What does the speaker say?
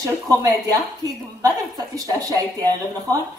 של קומדיה, כי באתם קצת להשתעשע איתי הערב, נכון?